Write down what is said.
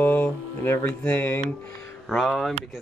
And everything wrong because